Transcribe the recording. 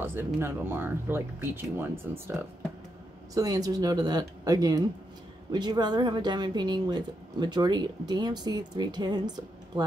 Positive none of them are. They're like beachy ones and stuff. So the answer is no to that again. Would you rather have a diamond painting with majority DMC 310s, black